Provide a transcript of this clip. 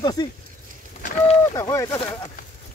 Así. Puta, fue, estás.